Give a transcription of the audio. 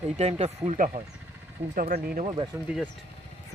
এই টাইমটা ফুলটা হয়, ফুলটা আমরা নিয়ে নেবো, বেসন দিয়ে জাস্ট।